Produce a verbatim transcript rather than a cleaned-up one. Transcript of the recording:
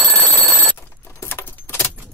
(no speech)